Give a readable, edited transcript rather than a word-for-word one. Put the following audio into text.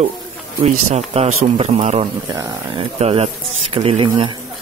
Wisata Sumber Maron ya, kita lihat sekelilingnya.